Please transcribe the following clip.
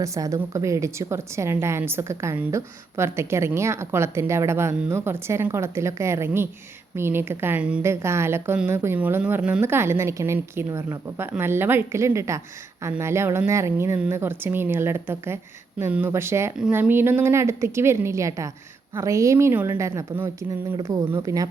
പ്രസാദവും ഒക്കെ മേടിച്ചു. കുറച്ച് നേരം ഡാൻസൊക്കെ കണ്ടു. പുറത്തേക്ക് ഇറങ്ങി ആ കുളത്തിന്റെ അവിടെ വന്നു. കുറച്ച് നേരം കുളത്തിലൊക്കെ ഇറങ്ങി മീനൊക്കെ കണ്ട് കാലൊക്കെ ഒന്ന് കുഞ്ഞുമോളൊന്ന് പറഞ്ഞു, ഒന്ന് കാല് നനയ്ക്കണം എനിക്ക് എന്ന് പറഞ്ഞു. അപ്പോൾ നല്ല വഴുക്കലുണ്ട് കേട്ടോ. എന്നാലും അവളൊന്ന് ഇറങ്ങി നിന്ന് കുറച്ച് മീനുകളുടെ അടുത്തൊക്കെ നിന്നു. പക്ഷേ മീനൊന്നും ഇങ്ങനെ അടുത്തേക്ക് വരുന്നില്ല കേട്ടോ. നിറയെ മീനുകളുണ്ടായിരുന്നു. അപ്പോൾ നോക്കി നിന്ന് ഇങ്ങോട്ട് പോന്നു. പിന്നെ.